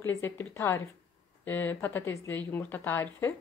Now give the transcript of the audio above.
Lezzetli bir tarif. Patatesli yumurta tarifi.